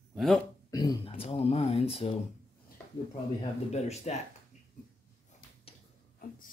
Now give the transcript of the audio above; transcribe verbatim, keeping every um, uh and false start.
Well, that's all of mine, so you'll probably have the better stack. Let's